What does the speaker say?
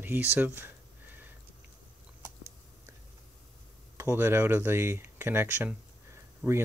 Adhesive, pulled it out of the connection,